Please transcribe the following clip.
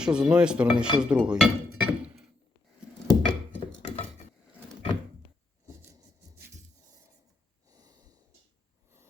Що з одної сторони, що з другої.